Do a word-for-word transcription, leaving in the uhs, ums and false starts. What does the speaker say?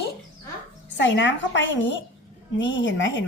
ใส่น้ำเข้าไปอย่างนี้ นี่เห็นไหมเห็น